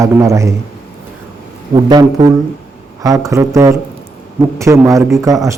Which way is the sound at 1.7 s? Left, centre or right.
Centre.